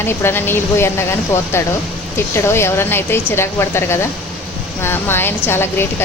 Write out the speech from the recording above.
ఎప్పుడైనా నీళ్ళు పోయి అన్నా కానీ పోతాడు, తిట్టడు. ఎవరన్నా అయితే చిరాకు పడతారు కదా. మా ఆయన చాలా గ్రేట్.